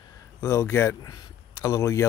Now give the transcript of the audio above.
They'll get a little yellow.